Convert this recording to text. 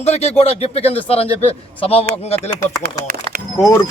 అందరికీ కూడా గిఫ్ట్ కింద ఇస్తారని చెప్పి సభాముఖంగా తెలియపరచుకుంటాం. కోవూరు.